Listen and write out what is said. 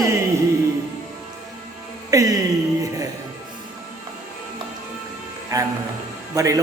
อันบ่ได้ล